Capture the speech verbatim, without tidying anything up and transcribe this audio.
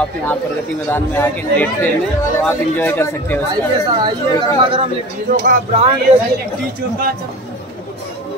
आप यहाँ प्रगति मैदान में आके ट्रेड फेयर में तो आप इंजॉय कर सकते हो। आइए सर आइए, गर्मा गर्म लिट्टी चोखा ब्रांड लिट्टी चोखा।